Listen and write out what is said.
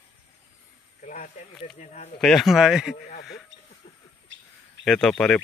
Kalahati ang edad niyan halos. Kaya nga eh. Ito pare.